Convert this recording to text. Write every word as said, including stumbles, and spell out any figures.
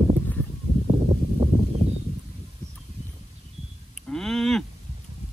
Mm.